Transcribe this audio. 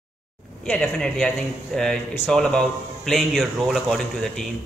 Yeah, definitely. I think it's all about playing your role according to the team.